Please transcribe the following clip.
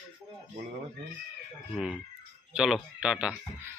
বলে দেবো। চলো, টাটা।